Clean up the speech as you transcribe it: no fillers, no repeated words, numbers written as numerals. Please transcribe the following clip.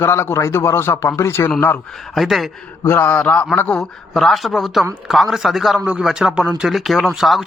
ఎకరాలకు రైతు భరోసా పంపిణీ చేయనున్నారు. అయితే మనకు రాష్ట్ర ప్రభుత్వం కాంగ్రెస్ అధికారంలోకి వచ్చినప్పటి నుంచి కేవలం సాగు